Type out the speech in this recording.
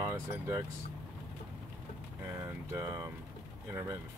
Adonis Index and intermittent.